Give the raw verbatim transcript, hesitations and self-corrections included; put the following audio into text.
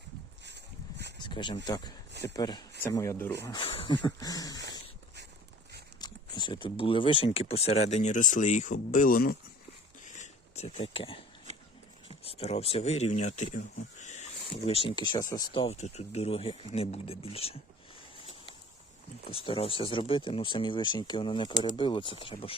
Скажімо так, тепер це моя дорога. Ось тут були вишеньки посередині росли, їх оббило, ну це таке. Старався вирівняти його. Вишеньки зараз остав, то тут дороги не буде більше. Постарався зробити, ну самі вишеньки воно не перебило, це треба.